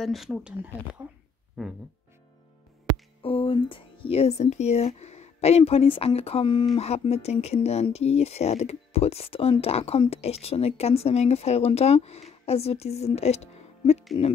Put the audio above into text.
Seine Schnuten hellbraun. Mhm. Und hier sind wir bei den Ponys angekommen, haben mit den Kindern die Pferde geputzt und da kommt echt schon eine ganze Menge Fell runter. Also die sind echt mitten im